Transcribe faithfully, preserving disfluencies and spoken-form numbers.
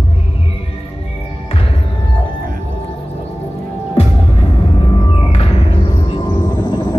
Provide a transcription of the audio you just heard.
(no speech)